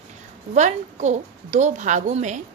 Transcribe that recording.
वर्ण को दो भागों में।